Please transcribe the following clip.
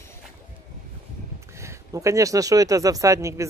Ну, конечно, что это за всадник без